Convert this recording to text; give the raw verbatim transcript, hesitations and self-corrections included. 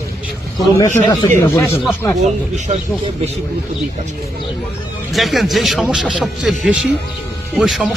কোনো মেসেজ আছে কিনা বরিশালে? কোন বিষয়টাকে বেশি গুরুত্ব দিয়ে কাজ করবেন? দেখেন, যে সমস্যা সবচেয়ে বেশি ওই সমস্যা।